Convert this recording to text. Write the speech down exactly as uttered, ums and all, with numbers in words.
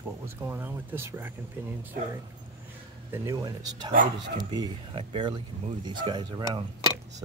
What was going on with this rack and pinion steering? The new one is tight as can be. I barely can move these guys around. So.